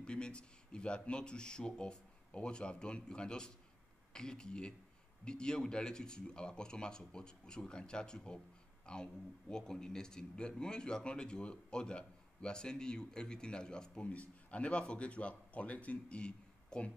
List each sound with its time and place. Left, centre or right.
0.0 s speech: centre